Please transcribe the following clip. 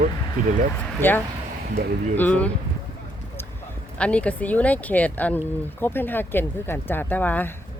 To the left. Yeah. Very beautiful. อันนี้ก็สิอยู่ในเขตอันโคเปนเฮเกนคือกันจ้าแต่ว่า